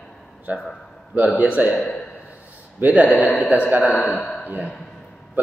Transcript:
Safar. Luar biasa ya. Beda dengan kita sekarang ini. Ya.